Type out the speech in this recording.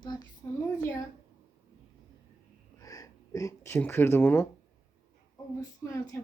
Baksanız ya. Kim kırdı bunu? Osman.